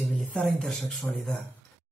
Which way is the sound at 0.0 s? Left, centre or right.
Left.